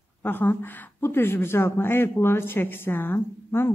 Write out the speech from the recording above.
Baxın, bu düzbucaqlı, əgər bunları çəksəm, mən